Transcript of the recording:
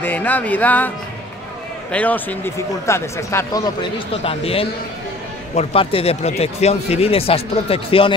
De Navidad, pero sin dificultades. Está todo previsto también por parte de Protección Civil, esas protecciones.